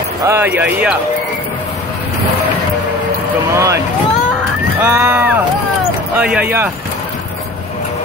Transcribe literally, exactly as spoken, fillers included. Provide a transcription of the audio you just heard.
Ah, yeah, yeah. Come on. Ah, ah, yeah, yeah.